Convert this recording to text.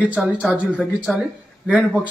తగ్గించాలి, ఛార్జీలు తగ్గించాలి. లేని పక్షం.